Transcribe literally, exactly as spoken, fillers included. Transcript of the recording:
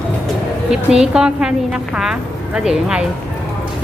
คลิปนี้ก็แค่นี้นะคะ แล้วเดี๋ยวยังไง